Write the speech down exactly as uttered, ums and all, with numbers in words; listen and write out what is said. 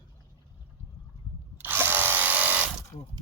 Oh.